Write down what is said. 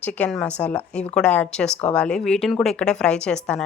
Chicken masala ఇవి కూడా add చేసుకోవాలి. వీటిని కూడా ఇక్కడే ఫ్రై చేస్తాను.